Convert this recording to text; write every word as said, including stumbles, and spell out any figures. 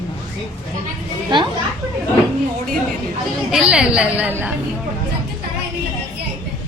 ಹಾ? ಇಲ್ಲ ಇಲ್ಲ ಇಲ್ಲ ಇಲ್ಲ.